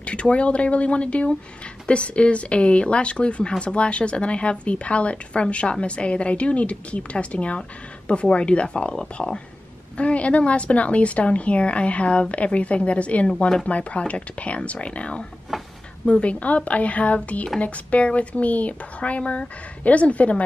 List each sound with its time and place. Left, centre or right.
0.0 s speech: left
9.9 s speech: left
15.5 s a sound: centre
16.1 s speech: left